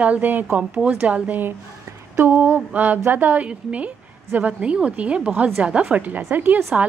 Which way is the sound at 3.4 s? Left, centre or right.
Right.